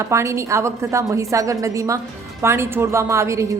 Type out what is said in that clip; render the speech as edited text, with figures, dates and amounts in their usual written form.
પાણીની આવક થતાં મહીસાગર નદીમાં પાણી છોડવામાં આવી રહ્યું.